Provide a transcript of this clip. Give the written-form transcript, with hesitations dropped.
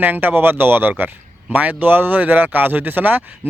ন্যাংটা বাবার দেওয়া দরকার, মায়ের দোয়া তো এদের আর কাজ হইতেছে না।